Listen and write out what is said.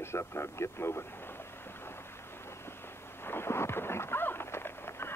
Up now, get moving.